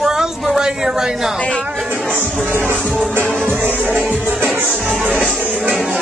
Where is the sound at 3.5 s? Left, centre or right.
Right.